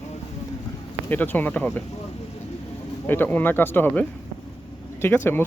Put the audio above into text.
এটা হচ্ছে ওনাটা হবে, এটা ওনার কাজটা হবে, ঠিক আছে।